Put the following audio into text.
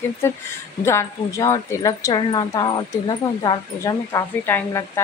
फिर द्वार पूजा और तिलक चढ़ना था और तिलक और द्वार पूजा में काफ़ी टाइम लगता।